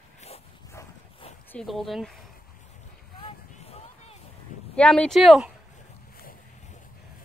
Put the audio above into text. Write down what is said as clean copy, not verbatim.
See Golden. Yeah, me too.